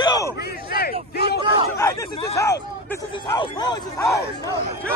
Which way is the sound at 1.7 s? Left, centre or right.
Centre.